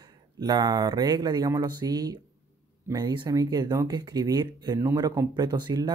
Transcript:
La regla, digámoslo así, me dice a mí que tengo que escribir el número completo sin la